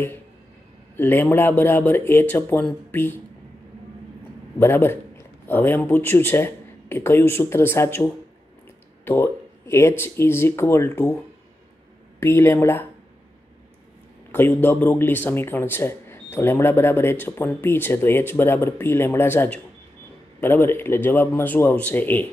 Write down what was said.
Lambda બરાબર H upon પી, બરાબર. હવે એમ પૂછ્યું છે કે કયું સૂત્ર સાચું? તો H is equal to P lambda. કયું દ બ્રોગલી સમીકરણ છે? તો લેમડા બરાબર એચ અપોન પી છે, તો એચ બરાબર પી લેમડા સાચું, બરાબર. એટલે જવાબમાં શું આવશે? એ.